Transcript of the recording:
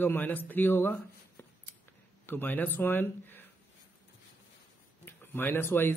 -3 होगा, तो -1 minus y।